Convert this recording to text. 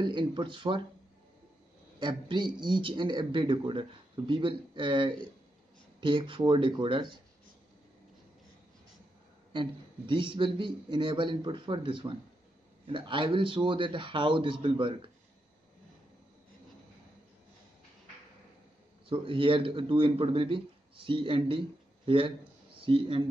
Inputs for each and every decoder. So we will take 4 decoders, and this will be enable input for this one, and I will show that how this will work. So here the two input will be C and D, here C and